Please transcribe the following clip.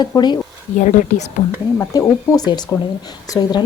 ಪುಡಿ 2 tea spoon ಮತ್ತು ಉಪ್ಪು ಸೇರಿಸ್ಕೊಂಡಿದ್ದೀನಿ. ಸೊ ಇದರಲ್ಲಿ.